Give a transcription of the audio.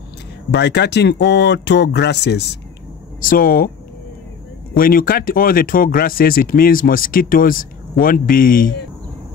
By cutting all tall grasses. So when you cut all the tall grasses, it means mosquitoes won't be.